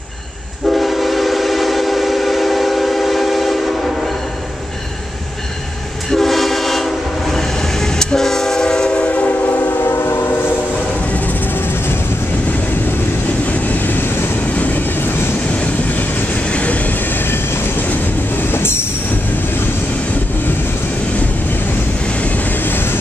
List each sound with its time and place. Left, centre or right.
0.7 s train: centre
6.0 s train: centre
9.7 s train: left
13.5 s train: left
17.2 s train: left
22.7 s vehicle: left